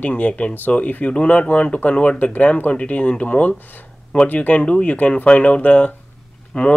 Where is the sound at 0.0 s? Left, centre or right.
Left.